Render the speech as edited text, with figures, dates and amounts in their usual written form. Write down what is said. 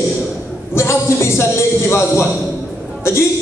We have to be selective as well. ሕጂ።